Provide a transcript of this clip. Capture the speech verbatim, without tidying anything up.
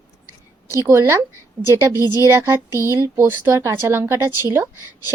কি করলাম, যেটা ভিজিয়ে রাখা তিল, পোস্ত আর কাঁচা লঙ্কাটা ছিল।